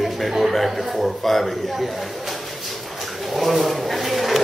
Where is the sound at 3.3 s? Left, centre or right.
Centre.